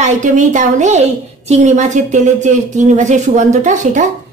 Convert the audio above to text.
আইটেমেই তাহলে এই চিংড়ি মাছের তেলের যে চিংড়ি মাছের সুগন্ধটা সেটা।